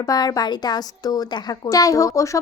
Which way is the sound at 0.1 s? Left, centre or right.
Left.